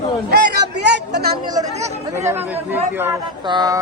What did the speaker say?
চলুন দেখি কি অবস্থা।